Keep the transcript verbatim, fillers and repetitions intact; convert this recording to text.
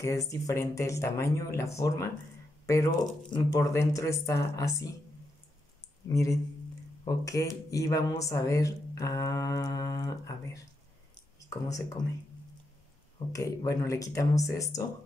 Que es diferente el tamaño, la forma, pero por dentro está así. Miren, ok, y vamos a ver, a, a ver, ¿cómo se come? Ok, bueno, le quitamos esto.